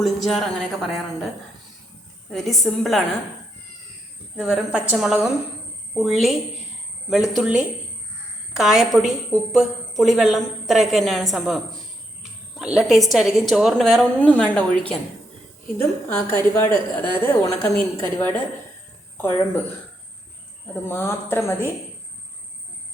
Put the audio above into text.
പുളിഞ്ചാറ് അങ്ങനെയൊക്കെ പറയാറുണ്ട്. വെരി സിമ്പിളാണ്. ഇത് വെറും പച്ചമുളകും ഉള്ളി, വെളുത്തുള്ളി, കായപ്പൊടി, ഉപ്പ്, പുളിവെള്ളം, ഇത്രയൊക്കെ തന്നെയാണ് സംഭവം. നല്ല ടേസ്റ്റായിരിക്കും. ചോറിന് വേറെ ഒന്നും വേണ്ട ഒഴിക്കാൻ. ഇതും ആ കരുവാട്, അതായത് ഉണക്കമീൻ കരുവാട് കുഴമ്പ്, അത് മാത്രം മതി.